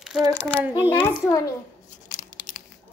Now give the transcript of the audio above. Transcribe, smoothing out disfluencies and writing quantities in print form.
For كمان And that's Johnny.